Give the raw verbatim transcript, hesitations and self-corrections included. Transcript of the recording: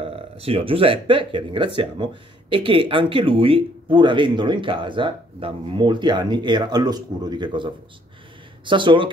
signor Giuseppe, che ringraziamo, e che anche lui, pur avendolo in casa da molti anni, era all'oscuro di che cosa fosse. Sa solo